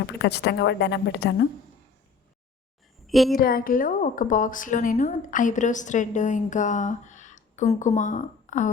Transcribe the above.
ఖచ్చితంగా వడ్డానం పెడతాను. ఈ ర్యాక్లో ఒక బాక్స్లో నేను ఐబ్రోస్ థ్రెడ్ ఇంకా కుంకుమ.